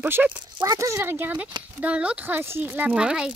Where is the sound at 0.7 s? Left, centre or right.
Right.